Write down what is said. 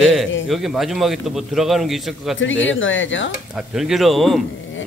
네, 여기 마지막에 또 뭐 들어가는 게 있을 것 같은데. 들기름 넣어야죠. 아, 들기름. 네.